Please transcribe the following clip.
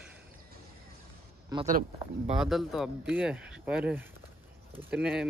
मतलब बादल तो अब भी है पर उतने।